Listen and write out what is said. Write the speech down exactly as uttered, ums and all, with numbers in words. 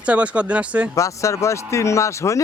বাচ্চার বয়স কতদিন আসছে? বাচ্চার বয়স তিন মাস হয়নি।